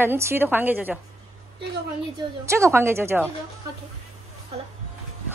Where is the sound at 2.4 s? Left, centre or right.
Centre.